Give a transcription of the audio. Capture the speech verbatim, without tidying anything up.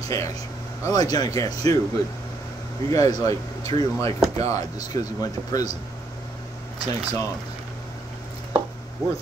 Cash. I like Johnny Cash too, but you guys like treat him like a god just because he went to prison, sang songs. Worth.